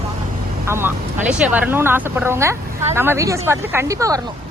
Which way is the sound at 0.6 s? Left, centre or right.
Centre.